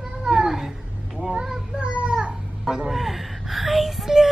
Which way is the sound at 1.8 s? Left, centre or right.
Right.